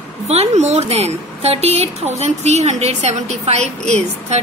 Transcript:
1 more than 38,375 is.